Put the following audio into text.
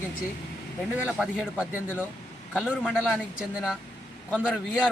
2017-18లో కల్లూరు మండలానికి చెందిన కొందరు.